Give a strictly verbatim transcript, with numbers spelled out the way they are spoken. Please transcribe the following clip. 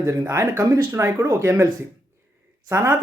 జరిగింది. ఆయన కమ్యూనిస్టు నాయకుడు, ఒక ఎమ్మెల్సీ. సనాతన.